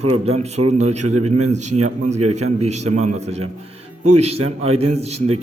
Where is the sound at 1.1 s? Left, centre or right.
Right.